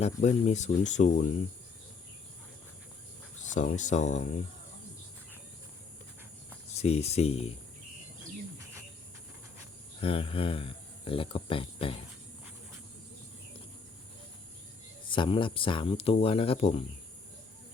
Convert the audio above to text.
รับเบิ้ลมี 00 22 44 55 และก็ 88 สำหรับ 3 ตัวนะครับผม